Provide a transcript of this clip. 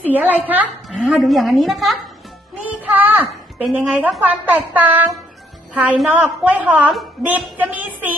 สีอะไรคะดูอย่างอันนี้นะคะ นี่ค่ะ เป็นยังไงคะความแตกต่าง ภายนอกกล้วยหอม ดิบจะมีสี